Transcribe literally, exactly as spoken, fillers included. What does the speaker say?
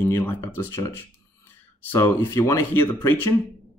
New Life Baptist Church. So if you want to hear the preaching,